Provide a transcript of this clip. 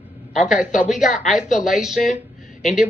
Okay, so we got isolation, and then